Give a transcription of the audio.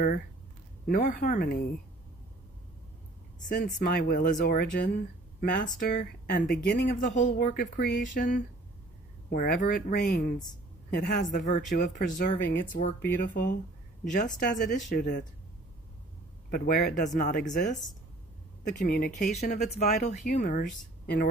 Nor harmony. Since my will is origin, master, and beginning of the whole work of creation, wherever it reigns, it has the virtue of preserving its work beautiful, just as it issued it. But where it does not exist, the communication of its vital humors, in